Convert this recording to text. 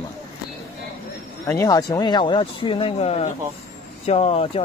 哎，你好，请问一下，我要去那个叫。